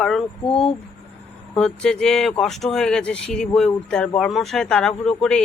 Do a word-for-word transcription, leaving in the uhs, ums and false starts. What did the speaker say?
কারণ খুব হচ্ছে যে কষ্ট হয়ে গেছে সিঁড়ি বয়ে উঠতে। আর বরমশাই তাড়াহুড়ো করে।